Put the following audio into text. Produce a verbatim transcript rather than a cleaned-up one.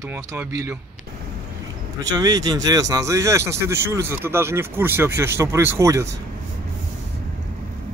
Этому автомобилю. Причем, видите, интересно, а заезжаешь на следующую улицу, ты даже не в курсе вообще, что происходит.